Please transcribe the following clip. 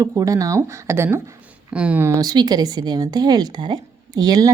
ಕೂಡ ನಾವು ಅದನ್ನು ಸ್ವೀಕರಿಸಿದ್ದೇವೆ ಅಂತ ಹೇಳ್ತಾರೆ. ಎಲ್ಲ.